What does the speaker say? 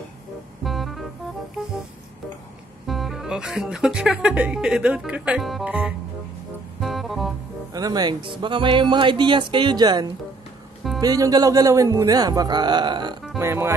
Oh, don't cry. Don't cry. Ano, Mengs? Baka may mga ideas kayo dyan. Pwede nyo galaw-galawin muna. Baka may mga